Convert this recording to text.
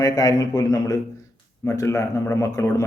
കാര്യങ്ങൾ പോലും നമ്മൾ മറ്റുള്ള നമ്മുടെ മക്കളോട്.